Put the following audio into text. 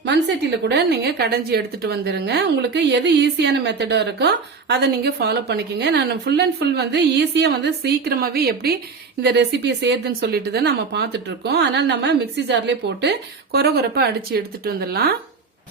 மண் சட்டியில கூட நீங்க கடைஞ்சி எடுத்துட்டு வந்துருங்க. உங்களுக்கு எது ஈஸியான மெத்தடா இருக்கோ அதை நீங்க ஃபாலோ பண்ணிக்கோங்க. நான் full and full வந்து ஈஸியா வந்து சீக்கிரமாவே எப்படி இந்த ரெசிபியை செய்யறதுன்னு சொல்லிட்டு தான் நம்ம பார்த்துட்டு இருக்கோம். அதனால நம்ம மிக்சி ஜார்லயே போட்டு கொர கொரப்பா அடிச்சு எடுத்துட்டு வந்துடலாம்.